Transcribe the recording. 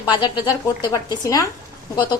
বাজার টাজার করতে পারতেছি না। গত।